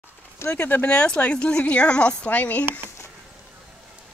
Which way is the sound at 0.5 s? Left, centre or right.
Left.